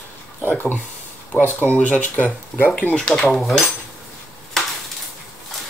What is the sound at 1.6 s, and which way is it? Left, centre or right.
Speech, left.